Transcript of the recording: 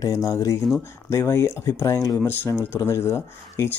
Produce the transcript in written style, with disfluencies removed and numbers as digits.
എന്ന് ആഗ്രഹിക്കുന്നു. ദയവായി അഭിപ്രായങ്ങൾ, വിമർശനങ്ങൾ തുറന്നെഴുതുക. ഈ